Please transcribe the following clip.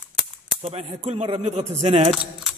طبعا إحنا كل مرة بنضغط الزناد.